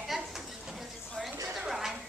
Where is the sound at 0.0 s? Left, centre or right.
Centre.